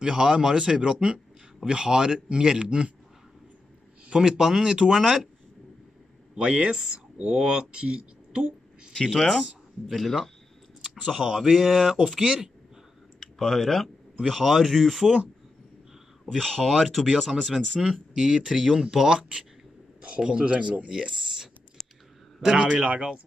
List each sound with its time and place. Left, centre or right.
0.0 s speech: centre
4.1 s speech: centre
6.5 s speech: right
8.9 s speech: centre
10.8 s speech: centre
13.2 s speech: centre
16.3 s speech: centre
18.1 s speech: centre
18.5 s speech: centre
20.2 s speech: right
21.8 s clicking: centre
22.4 s speech: right